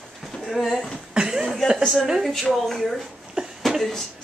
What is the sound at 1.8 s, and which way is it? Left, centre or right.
A woman's voice, centre.